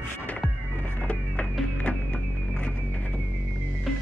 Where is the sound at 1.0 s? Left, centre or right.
Left.